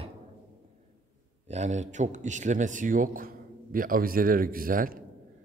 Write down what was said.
Yani çok işlemesi yok. Bir avizeleri güzel.